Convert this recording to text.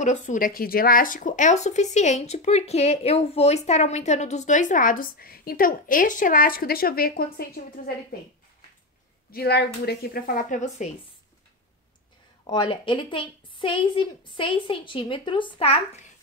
Grossura aqui de elástico é o suficiente, porque eu vou estar aumentando dos dois lados. Então, este elástico, deixa eu ver quantos centímetros ele tem de largura aqui pra falar pra vocês. Olha, ele tem 6 centímetros, tá?